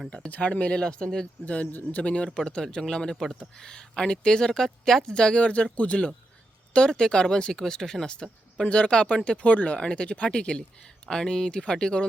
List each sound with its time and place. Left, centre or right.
0.3 s speech: left; by 1.3 s centre
2.0 s speech: left
4.4 s speech: centre
5.1 s speech: left
8.6 s speech: left